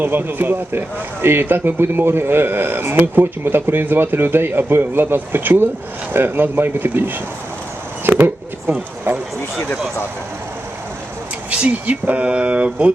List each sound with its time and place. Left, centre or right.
0.0 s speech: right
9.1 s speech: right
11.5 s speech: centre